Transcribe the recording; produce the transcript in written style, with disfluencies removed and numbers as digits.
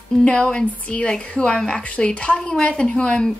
know and see like who I'm actually talking with and who I'm